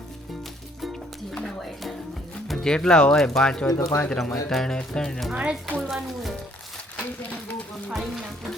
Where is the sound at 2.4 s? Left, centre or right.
Centre.